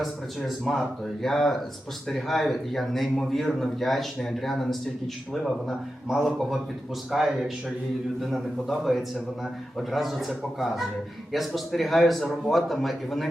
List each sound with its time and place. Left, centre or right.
0.0 s a man's voice: centre